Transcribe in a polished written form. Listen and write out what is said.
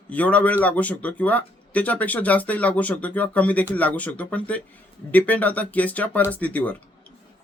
एवढा वेळ लागू शकतो किंवा त्याच्यापेक्षा जास्तही लागू शकतो किंवा कमी देखील लागू शकतो, पण ते डिपेंड आता केसच्या परिस्थितीवर.